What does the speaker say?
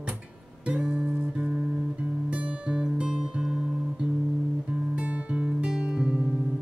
(no speech)